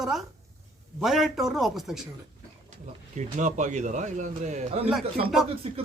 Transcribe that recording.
ಭಯ ಇಟ್ಟವ್ರನ್ನ ವಾಪಸ್ ತೆಗ್ಸವ್ರೆ. ಕಿಡ್ನಾಪ್ ಆಗಿದಾರಾ ಇಲ್ಲಾಂದ್ರೆ? ಇಲ್ಲ, ಕಿಡ್ನಾಪ್.